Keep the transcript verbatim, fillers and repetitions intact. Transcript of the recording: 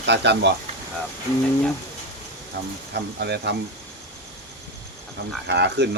ตาจันบ่ ครับ อืม ทำทำอะไรทำทำขาขึ้น